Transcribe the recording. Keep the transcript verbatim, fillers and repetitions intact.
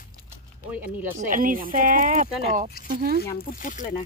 โอ้ยอันนี้เราแซ่บ อันนี้แซ่บกรอบอือฮึ ยำพุดๆเลยนะ